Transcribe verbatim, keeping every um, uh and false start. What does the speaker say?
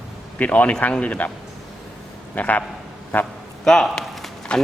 ปิด on อีกครั้งก็จะดับ นะครับครับ ก็